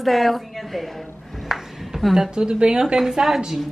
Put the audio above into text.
Dela. Casinha dela. Tá tudo bem organizadinho.